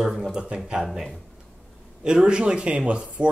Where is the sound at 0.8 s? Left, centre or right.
Centre.